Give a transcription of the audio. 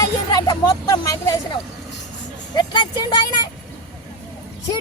అయ్యిండ్రంటే మొత్తం మంది వేసినాం. ఎట్లా వచ్చిండు ఆయన?